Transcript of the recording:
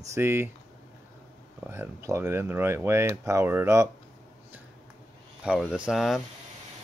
See, go ahead and plug it in the right way and power it up. Power this on.